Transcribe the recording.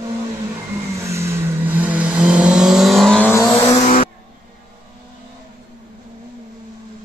(no speech)